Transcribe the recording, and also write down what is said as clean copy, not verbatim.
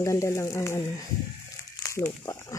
Ganda lang ang ano, lupa.